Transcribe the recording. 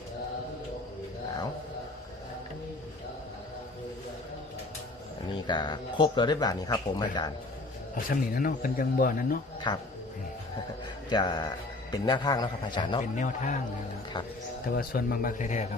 เอา อันนี้ก็ครบแล้วได้แบบนี้ครับผมอาจารย์ เอาส่ำนี้นะเนาะ เพิ่นจั่งบ่นั่นเนาะ ครับ จะเป็นแนวทางเนาะครับอาจารย์เนาะ เป็นแนวทางนะครับ ครับ แต่ว่าส่วนมากๆ แท้ๆ ก็